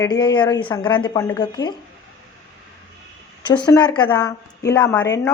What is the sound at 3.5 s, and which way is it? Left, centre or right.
A woman's voice, centre.